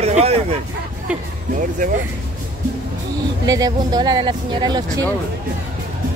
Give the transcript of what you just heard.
Se va, dice. Mejor se va. Le debo $1 a la señora de los chiles.